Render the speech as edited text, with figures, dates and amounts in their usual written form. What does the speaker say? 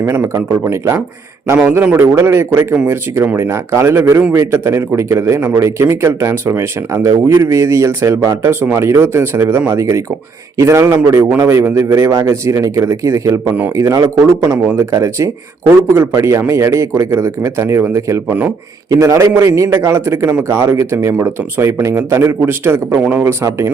நம்ம கண்ட்ரோல் பண்ணிக்கலாம். நம்ம வந்து நம்மளுடைய உடல் எடையை குறைக்க முயற்சிக்கிறோம் அப்படின்னா காலையில் வெறும் வயிற்றை தண்ணீர் குடிக்கிறது நம்மளுடைய கெமிக்கல் டிரான்ஸ்ஃபர்மேஷன், அந்த உயிர் வேதியியல் செயல்பாட்டை சுமார் 25% அதிகரிக்கும். இதனால் நம்மளுடைய உணவை வந்து விரைவாக ஜீரணிக்கிறதுக்கு இது ஹெல்ப் பண்ணும். இதனால் கொழுப்பை நம்ம வந்து கரைச்சி கொழுப்புகள் படியாமல் எடையை குறைக்கிறதுக்குமே தண்ணீர் வந்து ஹெல்ப் பண்ணும். இந்த நடைமுறை நீண்ட காலத்திற்கு நமக்கு ஆரோக்கியத்தை மேம்படுத்தும். ஸோ இப்போ நீங்கள் வந்து தண்ணீர் குடிச்சிட்டு அதுக்கப்புறம் உணவுகள் சாப்பிட்டீங்கன்னா